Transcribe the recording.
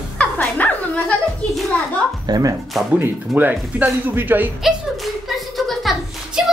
Ah, pai, mas olha aqui de lado, ó. É mesmo, tá bonito. Moleque, finaliza o vídeo aí. Esse foi o vídeo, espero que vocês tenham gostado. Se